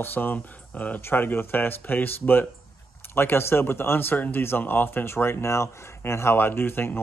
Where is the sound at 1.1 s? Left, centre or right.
Left.